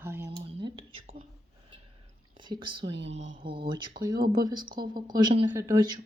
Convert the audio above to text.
Гаємо ниточку, фіксуємо голочкою обов'язково кожен рядочок.